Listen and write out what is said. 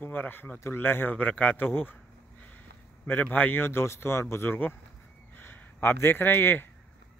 वरहमतुल्लाहि वबरकातुहू। मेरे भाइयों, दोस्तों और बुज़ुर्गों, आप देख रहे हैं ये।